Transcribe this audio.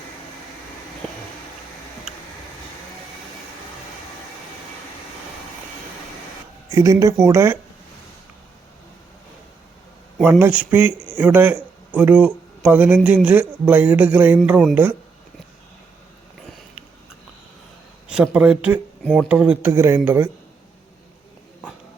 ഇതിന്റെ കൂടെ 1 HPയുടെ ഒരു 15 inch blade ഗ്രൈൻഡറുണ്ട്. Separate motor with grinder.